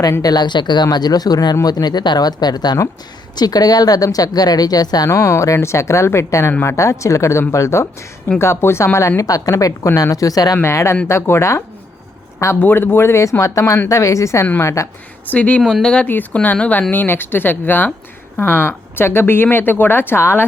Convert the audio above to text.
Front ఇలాగ చక్కగా మధ్యలో సూర్యనారాయణమూర్తిని అయితే తర్వాత పెడతాను. చిక్కడగాయల రథం చక్కగా రెడీ చేశాను. 2 చక్రాలు పెట్టాను అనమాట చిలకడ దుంపలతో. ఇంకా పూజ సామాన్లు అన్నీ పక్కన పెట్టుకున్నాను. చూసారా మేడ అంతా కూడా ఆ బూడిద బూడిద వేసి మొత్తం అంతా వేసేసాను అనమాట. సో ఇది ముందుగా తీసుకున్నాను. ఇవన్నీ నెక్స్ట్ చక్కగా బియ్యం అయితే కూడా చాలా.